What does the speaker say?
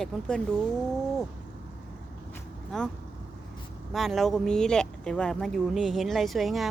เพื่อนๆดู เนาะ บ้านเราก็มีแหละ แต่ว่ามาอยู่นี่เห็นอะไรสวยงาม